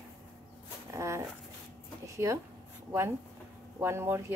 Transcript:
Here one more here.